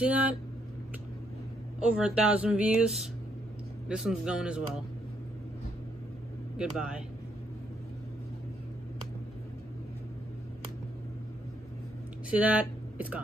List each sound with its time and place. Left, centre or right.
0.0 s speech: centre
1.8 s speech: centre
6.5 s speech: centre
12.3 s speech: centre